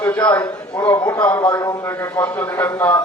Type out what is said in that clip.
চাই, কোন ভোটার ভাই বোনদেরকে কষ্ট দিবেন না।